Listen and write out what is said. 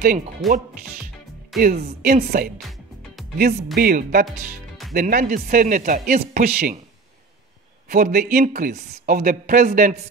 Think what is inside this bill that the Nandi senator is pushing for the increase of the president's